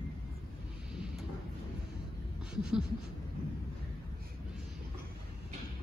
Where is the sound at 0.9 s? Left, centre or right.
Centre.